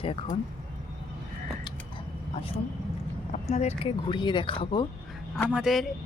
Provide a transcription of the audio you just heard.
এখন আসুন আপনাদেরকে ঘুরিয়ে দেখাবো আমাদের।